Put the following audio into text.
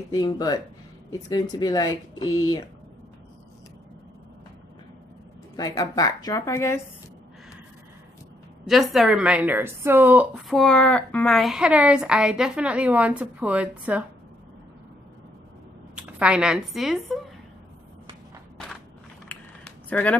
Thing, but it's going to be like a backdrop, I guess. Just a reminder. So for my headers, I definitely want to put finances. So we're gonna